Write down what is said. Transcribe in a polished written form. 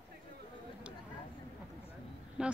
No.